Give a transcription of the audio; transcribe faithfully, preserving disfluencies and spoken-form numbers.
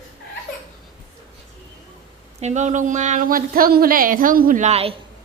เห็นบ่ลงมาลงมาเทิงพุ่นแหละเทิงพุ่นหลาย